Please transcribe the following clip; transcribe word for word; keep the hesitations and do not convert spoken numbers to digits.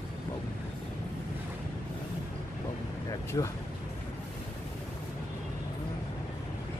Bông bông đẹp chưa?